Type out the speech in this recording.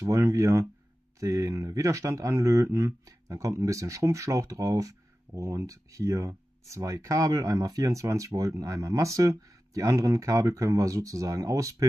Wollen wir den Widerstand anlöten, dann kommt ein bisschen Schrumpfschlauch drauf und hier zwei Kabel, einmal 24 Volt und einmal Masse. Die anderen Kabel können wir sozusagen auspinnen.